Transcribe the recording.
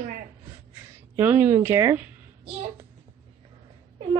You don't even care? Yeah.